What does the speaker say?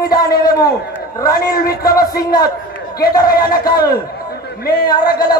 සංවිධානය වෙමු. රනිල් වික්‍රමසිංහත් ගෙදර යනකල් මේ අරගල.